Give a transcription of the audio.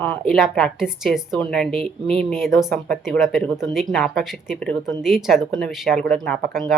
ఇలా ప్రాక్టీస్ చేస్తూ ఉండండి. మీ మేధో సంపత్తి కూడా పెరుగుతుంది, జ్ఞాపక శక్తి పెరుగుతుంది, చదువుకున్న విషయాలు కూడా జ్ఞాపకంగా.